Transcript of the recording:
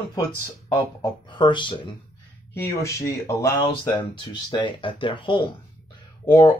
Puts up a person, he or she allows them to stay at their home or